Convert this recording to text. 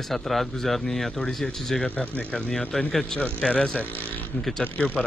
साथ रात गुजारनी है, थोड़ी सी अच्छी जगह पे आपने करनी है, तो इनका टेरेस है, इनके छत के ऊपर।